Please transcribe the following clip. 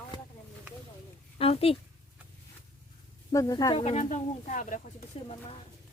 เอาติ เบิ่งก็ค่ะ เจ้าก็ยังต้องห่วงข้าวไปแล้วเขาจะไปซื้อมาม่า